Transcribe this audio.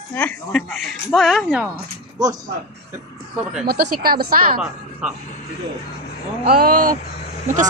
Boy ah nyo. Bos. Motosikal besar. Oh. Motosikal.